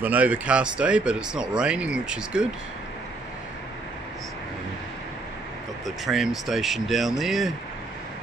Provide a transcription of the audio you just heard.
An overcast day, but it's not raining, which is good. So, got the tram station down there.